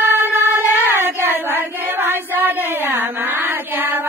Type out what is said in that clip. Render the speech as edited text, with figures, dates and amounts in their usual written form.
क्या भर्के भैँसले आमा क्या।